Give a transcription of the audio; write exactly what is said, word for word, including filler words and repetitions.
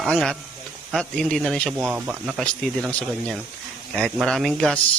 Angat at hindi na rin siya bumababa. Naka-steady lang sa ganyan. Kahit maraming gas.